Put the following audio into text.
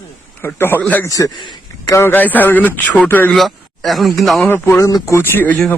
টক লাগছে, কারণ গাইস এখন কিন্তু ছোট এগুলো, এখন কিন্তু আমার পুরো কিন্তু কচি, ওই জন্য।